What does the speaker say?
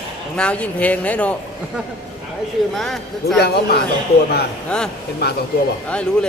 ของนาวยิ่งเพลงเลยเนาะ ไปซื้อมา รู้ยังว่าหมาสองตัวมา ฮะ เป็นหมาสองตัวบอก ไอ้รู้